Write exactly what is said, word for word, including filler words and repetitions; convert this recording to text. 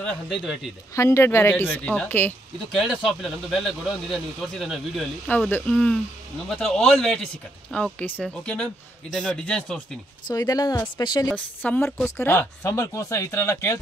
ಹದಿನೈದು ವೆರೈಟಿ ಇದೆ. Hundred varieties. Okay. ಇದು ಕೆಳಗಡೆ ಶಾಪ್ ಇಲ್ಲ, ನಮ್ದು ಮೇಲೆ ಗೋಡೌನ್ ಇದೆ, ನೀವು ತೋರಿಸಿದ ವಿಡಿಯೋ ಅಲ್ಲಿ. ಹೌದು. ಹ್ಮ್ ನಮ್ಮ ಹತ್ರ ಆಲ್ ವೆರೈಟಿ ಸಿಕ್ಕತ್ತೆ. Okay sir. Okay ma'am, ಇದೆಲ್ಲ ಡಿಸೈನ್ಸ್ ತೋರಿಸ್ತೀನಿ. ಸೊ ಇದೆಲ್ಲ ಸ್ಪೆಷಲಿ ಸಮ್ಮರ್ಗೋಸ್ಕರ. ಸಮ್ಮರ್ ಕೋಸ ಈ ತರ ಎಲ್ಲ ಕೇಳ್ತಾರೆ.